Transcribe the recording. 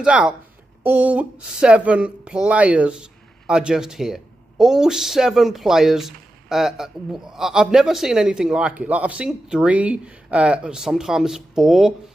Out, all 7 players are just here. All 7 players. I've never seen anything like it. Like, I've seen 3, sometimes 4.